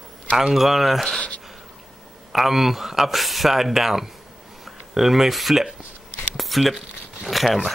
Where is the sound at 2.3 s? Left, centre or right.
Centre.